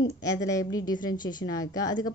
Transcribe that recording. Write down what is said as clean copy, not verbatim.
அதில் எப்படி டிஃப்ரென்ஷியேஷன் ஆகிருக்கு. அதுக்கப்புறம்.